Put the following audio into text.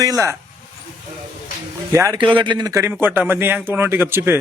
ಇಲ್ಲ, 2 ಕಿಲೋ ಗಟ್ಲೆ ನಿನ್ ಕಡಿಮೆ ಕೊಟ್ಟ, ಮತ್ತೆ ನೀ ಹೆಂಗ್ ತೊಗೊಂಡ್ ಹೊಂಟಿ ಗಪ್ಚಿಪಿ?